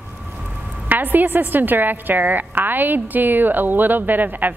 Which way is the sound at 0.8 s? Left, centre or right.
Right.